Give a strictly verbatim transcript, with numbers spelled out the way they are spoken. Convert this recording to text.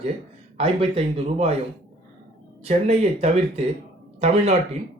ஐம்பத்தைந்து ரூபாயும் சென்னையை தவிர்த்து தமிழ்நாட்டின்.